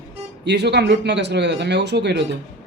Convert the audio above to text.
એ શું કામ લૂંટનો કેસ કરવા ગયા હતા? તમે એવું શું કર્યું હતું?